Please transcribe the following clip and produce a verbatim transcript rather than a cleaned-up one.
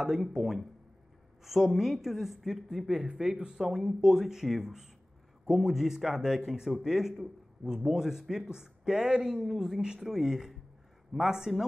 Impõe. Somente os espíritos imperfeitos são impositivos. Como diz Kardec em seu texto, os bons espíritos querem nos instruir, mas se não